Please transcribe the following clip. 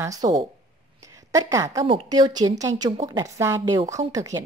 Sổ. Tất cả các mục tiêu chiến tranh Trung Quốc đặt ra đều không thực hiện.